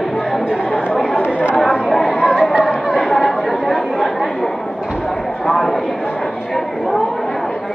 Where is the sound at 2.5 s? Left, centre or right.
Centre.